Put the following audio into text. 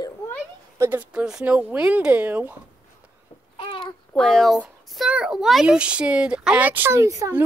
But if there's no window, well, sir, why you should actually.